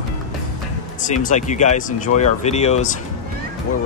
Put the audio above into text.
It seems like you guys enjoy our videos where